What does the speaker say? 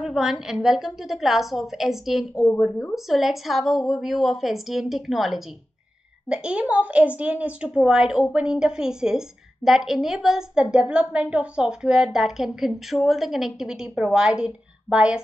Everyone, and welcome to the class of SDN overview. So let's have an overview of SDN technology. The aim of SDN is to provide open interfaces that enables the development of software that can control the connectivity provided by a